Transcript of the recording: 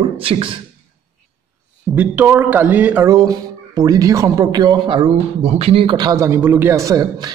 6। বৃত্তৰ কালি আৰু পৰিধি সম্পৰ্কীয় আৰু বহুখিনি কথা জানিবলগীয়া আছে।